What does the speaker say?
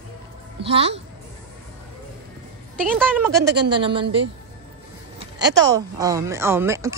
Ha? Tingin tayo na maganda-ganda naman, be. Eto. Oh, ang